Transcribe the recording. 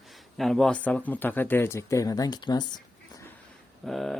Yani bu hastalık mutlaka değecek. Değmeden gitmez.